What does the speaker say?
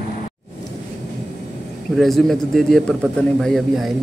Resume तो दे दिया पर पता नहीं भाई अभी हायरिंग।